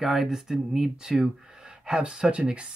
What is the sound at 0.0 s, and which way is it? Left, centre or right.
Speech, centre.